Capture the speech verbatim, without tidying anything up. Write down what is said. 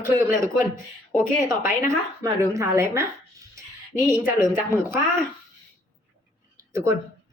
เคลิมแล้วทุกคน โอเค ต่อไปนะคะ มาเริ่มทาแรกนะ นี่อิงจะเริ่มจากมือขวา ทุกคน